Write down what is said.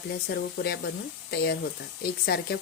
आपल्या सर्व पुऱ्या बनवून तयार होतात एकसारख्या.